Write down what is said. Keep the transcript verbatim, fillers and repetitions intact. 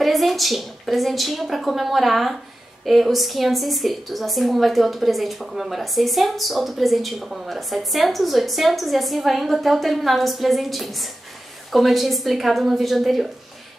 Presentinho. Presentinho pra comemorar eh, os quinhentos inscritos. Assim como vai ter outro presente pra comemorar seiscentos, outro presentinho pra comemorar setecentos, oitocentos e assim vai indo até eu terminar meus presentinhos, como eu tinha explicado no vídeo anterior.